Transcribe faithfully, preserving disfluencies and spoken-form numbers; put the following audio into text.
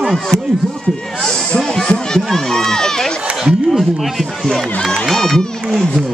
Goes up and snaps that down. Beautiful reception. Wow, put it in the end zone.